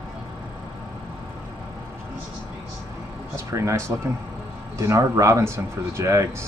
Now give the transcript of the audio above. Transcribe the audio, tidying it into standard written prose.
That's pretty nice looking. Denard Robinson for the Jags.